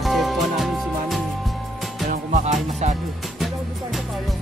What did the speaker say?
Chef po namin si Manong. Walang kumakain masyado.